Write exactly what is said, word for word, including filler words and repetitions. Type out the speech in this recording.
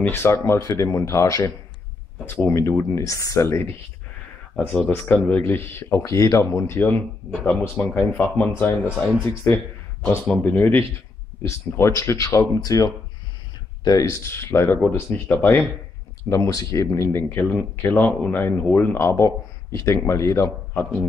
Und ich sag mal, für die Montage, zwei Minuten ist es erledigt. Also das kann wirklich auch jeder montieren. Da muss man kein Fachmann sein. Das Einzigste, was man benötigt, ist ein Kreuzschlitzschraubenzieher. Der ist leider Gottes nicht dabei. Und da muss ich eben in den Keller und einen holen. Aber ich denke mal, jeder hat einen.